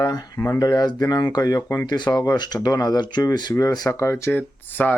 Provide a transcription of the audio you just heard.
मंडळी, आज दिनांक 29 ऑगस्ट 2024, वेळ सकाळचे 6.